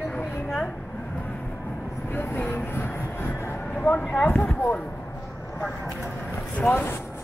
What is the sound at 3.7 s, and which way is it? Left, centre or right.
Speech, left.